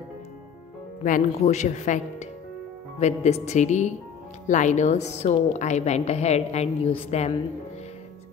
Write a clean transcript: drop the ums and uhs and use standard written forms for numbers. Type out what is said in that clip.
Van Gogh effect with this 3D liners, so I went ahead and used them.